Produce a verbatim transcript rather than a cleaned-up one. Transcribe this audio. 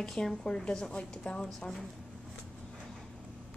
Camcorder doesn't like to balance on him.